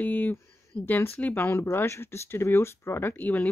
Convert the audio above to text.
Densely bound brush distributes product evenly.